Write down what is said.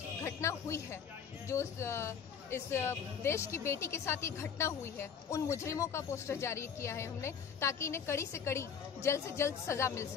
घटना हुई है, जो इस देश की बेटी के साथ ये घटना हुई है, उन मुजरिमों का पोस्टर जारी किया है हमने, ताकि इन्हें कड़ी से कड़ी, जल्द से जल्द सजा मिल सके।